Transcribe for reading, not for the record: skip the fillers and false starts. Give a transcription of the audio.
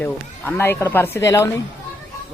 అన్న, ఇక్కడ పరిస్థితి ఎలా ఉంది?